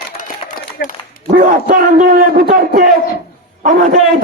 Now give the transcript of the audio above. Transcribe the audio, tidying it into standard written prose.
বৃহত্তর আন্দোলনের ভিতর দিয়ে আমাদের।